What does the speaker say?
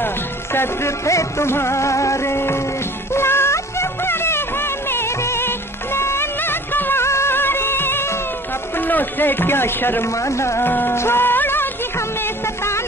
सदक़े तुम्हारे। लाज भरे हैं मेरे नैन कुंवारे। अपनों से क्या शर्माना, छोड़ो जी हमें सताना।